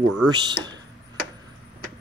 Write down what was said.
Worse.